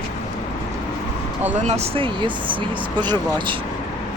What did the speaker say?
Але на все є свій споживач.